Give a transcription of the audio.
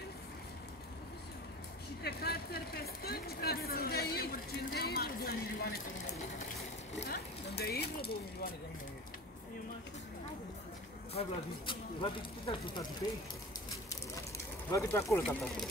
Și te cațeri pe stânci ca să te urci în Unde e vreo 2 milioane că nu mă uit? Unde e vreo 2 milioane că nu mă uit? Hai, Vladi, Vladi, ce te-ai dus, tati, pe aici? Vladi, pe acolo, tata.